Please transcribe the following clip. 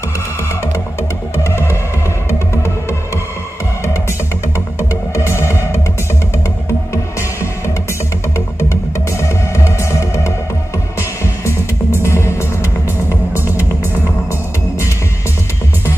(no speech)